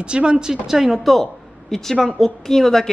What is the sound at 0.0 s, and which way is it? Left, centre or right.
Speech, right.